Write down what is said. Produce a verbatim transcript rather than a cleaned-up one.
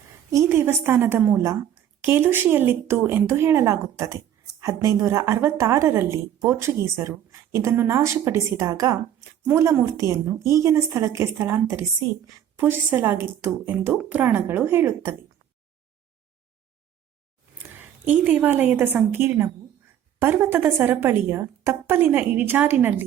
ಈ ದೇವಸ್ಥಾನದ ಮೂಲ ಕೇಲುಶಿಯಲ್ಲಿತ್ತು ಎಂದು ಹೇಳಲಾಗುತ್ತದೆ. ಹದಿನೈದುನೂರ ಅರವತ್ತಾರರಲ್ಲಿ ಪೋರ್ಚುಗೀಸರು ಇದನ್ನು ನಾಶಪಡಿಸಿದಾಗ ಮೂಲ ಮೂರ್ತಿಯನ್ನು ಈಗಿನ ಸ್ಥಳಕ್ಕೆ ಸ್ಥಳಾಂತರಿಸಿ ಪೂಜಿಸಲಾಗಿತ್ತು ಎಂದು ಪುರಾಣಗಳು ಹೇಳುತ್ತವೆ. ಈ ದೇವಾಲಯದ ಸಂಕೀರ್ಣವು ಪರ್ವತದ ಸರಪಳಿಯ ತಪ್ಪಲಿನ ಇಳಿಜಾರಿನಲ್ಲಿ.